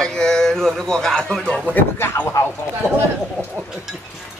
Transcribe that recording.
Anh Hương nó vo gạo mới đổ hết cái gạo vào.